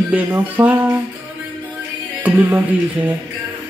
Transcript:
Bene fa come morire.